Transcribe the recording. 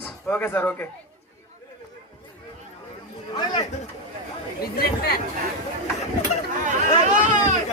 Okay sir, okay.